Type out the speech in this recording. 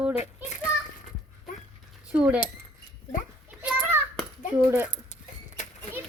ചൂട് ചൂട് ചൂട്.